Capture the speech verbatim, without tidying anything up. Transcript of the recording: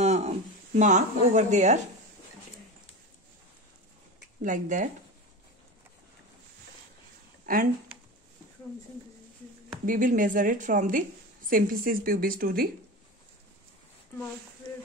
Mark over there like that, and we will measure it from the symphysis pubis to the mark.